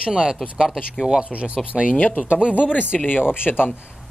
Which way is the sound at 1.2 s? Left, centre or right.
Right.